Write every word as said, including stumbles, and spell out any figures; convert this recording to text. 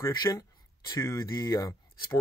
Description to the uh, Sports.